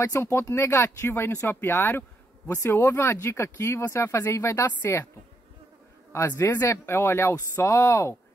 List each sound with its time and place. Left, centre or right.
0.1 s speech: left
6.1 s speech: left